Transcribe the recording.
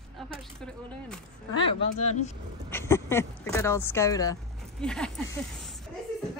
I've actually got it all in. So. Oh, well done. The good old Skoda. Yes. This is